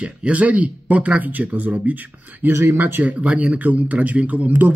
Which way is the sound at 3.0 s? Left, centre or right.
Right.